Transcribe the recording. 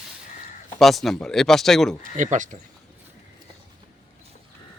5 number. এই পাঁচটাই গরু? এই পাঁচটা।